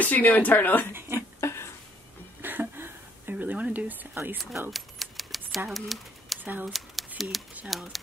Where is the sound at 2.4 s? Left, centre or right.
Right.